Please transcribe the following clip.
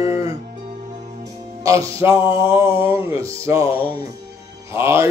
A song, a song. Hi.